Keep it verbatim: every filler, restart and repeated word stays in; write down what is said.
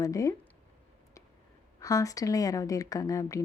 வந்து ஹாஸ்டலில் யாராவது இருக்காங்க அப்படின்னு.